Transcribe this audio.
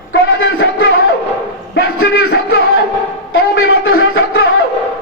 কলেজের ছাত্র হোক, ভার্সিটির ছাত্র হোক, কওমি মাদ্রাসার ছাত্র হোক।